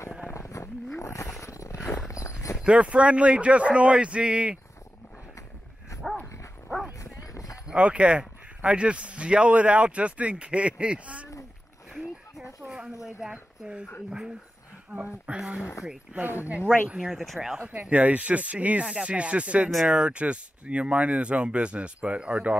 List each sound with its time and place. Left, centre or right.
0.3 s a sound: left
0.9 s roaring cats: left
1.4 s a sound: left
2.6 s speech: right
7.6 s speech: right
12.6 s a sound: centre
13.0 s speech: centre
14.9 s speech: right
17.8 s speech: right